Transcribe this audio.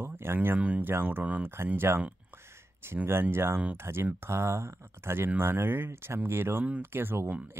양념장으로는 간장, 진간장, 다진 파, 다진 마늘, 참기름, 깨소금.